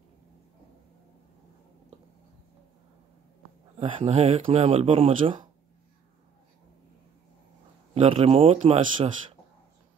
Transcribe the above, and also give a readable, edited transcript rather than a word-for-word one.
إحنا هيك بنعمل برمجة للريموت مع الشاشة.